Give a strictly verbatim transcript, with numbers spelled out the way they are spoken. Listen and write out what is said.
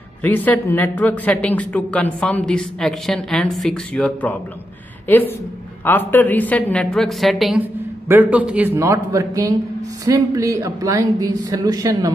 Reset network settings to confirm this action and fix your problem. If after reset network settings Bluetooth is not working, simply applying the solution number.